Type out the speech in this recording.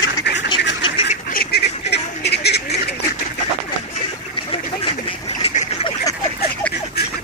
(no speech)